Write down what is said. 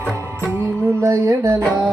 దీనుల ఎడల.